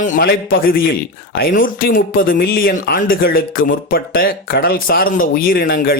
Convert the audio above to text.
மலைப்பகுதியில் 530 மில்லியன் ஆண்டுகளுக்கு முற்பட்ட கடல் சார்ந்த உயிரினங்கள்.